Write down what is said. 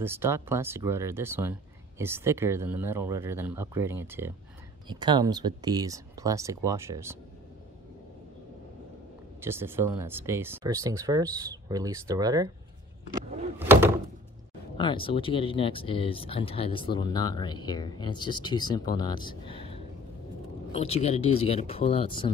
The stock plastic rudder, this one, is thicker than the metal rudder that I'm upgrading it to. It comes with these plastic washers just to fill in that space. First things first, release the rudder. Alright, so what you gotta do next is untie this little knot right here, and it's just two simple knots. What you gotta do is you gotta pull out some